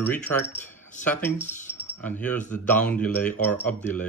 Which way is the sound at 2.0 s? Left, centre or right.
Centre.